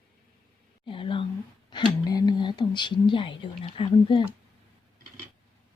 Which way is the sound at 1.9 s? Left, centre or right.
Centre.